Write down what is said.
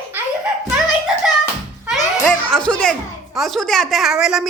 आई, मला माहित होतं. ए, असू दे, असू दे. आता ह्या वेळेला मी.